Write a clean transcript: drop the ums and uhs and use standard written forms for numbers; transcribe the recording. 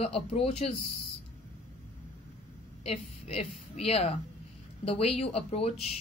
Approach is, if yeah, the way you approach